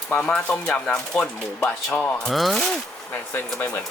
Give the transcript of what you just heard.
มาม่าต้มยำน้ำข้นหมูบะช่อครับ แม่งเส้นก็ไม่เหมือน